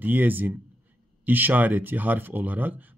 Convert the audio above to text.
Diyezin işareti harf olarak.